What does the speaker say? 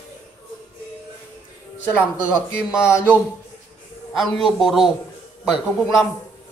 Sẽ làm từ hợp kim nhôm Aluminium Pro 7005.